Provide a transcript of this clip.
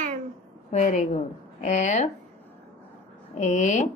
Very good. F A.